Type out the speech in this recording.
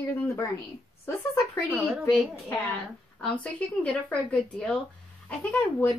Bigger than the Bernie. So this is a pretty big cat. Yeah. So if you can get it for a good deal, I think I would.